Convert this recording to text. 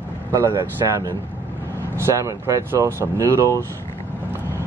Not like salmon. Salmon pretzel, some noodles.